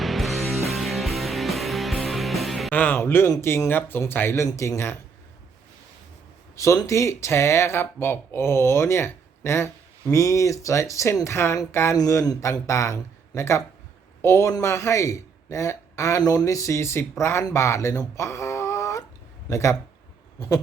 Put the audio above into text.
อ้าวเรื่องจริงครับสงสัยเรื่องจริงฮะ สนธิแฉครับบอกโอ้โหเนี่ยนะมีเส้นทางการเงินต่างๆนะครับ โอนมาให้นะอานนท์นี่40 ล้านบาทเลยนะป๊าดนะครับ